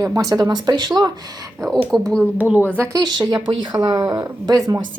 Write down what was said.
Мася до нас прийшла, око було закише, я поїхала без Масі.